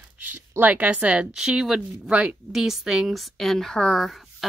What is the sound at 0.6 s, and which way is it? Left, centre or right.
Speech, right.